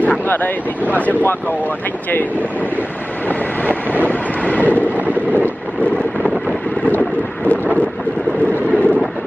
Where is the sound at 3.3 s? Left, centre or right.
Left.